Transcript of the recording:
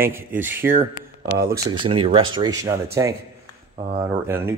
Tank is here. Looks like it's going to need a restoration on the tank and a new